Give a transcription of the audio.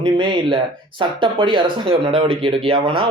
ஒண்ணுமே இல்லை. சட்டப்படி அரசாங்கம் நடவடிக்கை எடுக்கும். எவனா.